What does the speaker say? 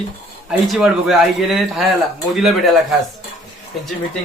आईची वाट बघूया. आई गेले ठाण्याला मोदीला भेटायला खास, त्यांची मीटिंग.